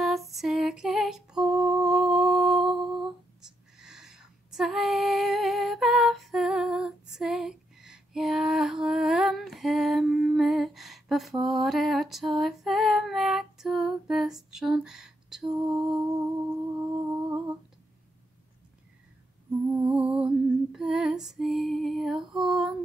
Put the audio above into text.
Das täglich Brot. Sei über 40 Jahre im Himmel, bevor der Teufel merkt, du bist schon tot. Und bis wir uns